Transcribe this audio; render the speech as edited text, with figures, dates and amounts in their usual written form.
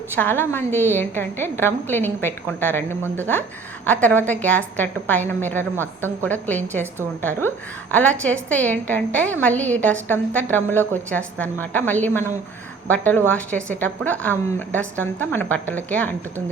చాలామంది ఏంటంటే drum cleaning పెట్టుకుంటారండి ముందుగా, ఆ తర్వాత గ్యాస్ కట్టు పైన మిర్రర్ మొత్తం కూడా క్లీన్ చేస్తూ ఉంటారు. అలా చేస్తే ఏంటంటే మళ్ళీ ఈ డస్ట్ అంతా డ్రమ్లోకి వచ్చేస్తుంది అనమాట. మళ్ళీ మనం బట్టలు వాష్ చేసేటప్పుడు ఆ డస్ట్ అంతా మన బట్టలకే అంటుతుంది.